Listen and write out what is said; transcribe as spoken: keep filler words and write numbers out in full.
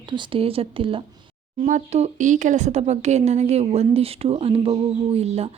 Stage ಹತ್ತಿಲ್ಲ. ಮತ್ತು ಈ ಕೆಲಸದ ಬಗ್ಗೆ ನನಗೆ ಒಂದಿಷ್ಟು ಅನುಭವವೂ ಇಲ್ಲ.